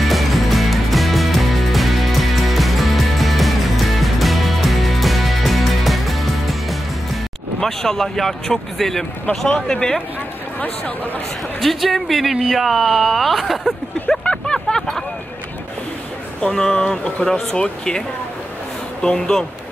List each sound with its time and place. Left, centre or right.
0.0 s music: centre
7.6 s speech: centre
11.6 s speech: centre
14.3 s a sound: centre
16.3 s speech: centre